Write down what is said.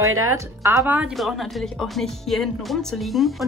Aber die brauchen natürlich auch nicht hier hinten rumzuliegen. Und